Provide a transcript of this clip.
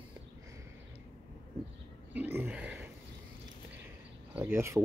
I guess for